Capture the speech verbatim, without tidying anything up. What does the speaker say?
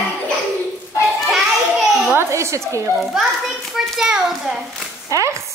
Kijk eens. Wat is het, kerel? Wat ik vertelde. Echt?